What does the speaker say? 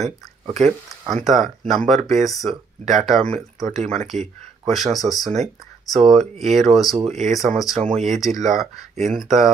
Okay, అంతా number base data తోటి మనకి క్వశ్చన్స్ వస్తున్నాయి. సో ఏ రోజు, ఏ సంవత్సరము, ఏ జిల్లా, ఎంత.